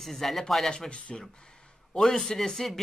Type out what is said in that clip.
Sizlerle paylaşmak istiyorum. Oyun süresi.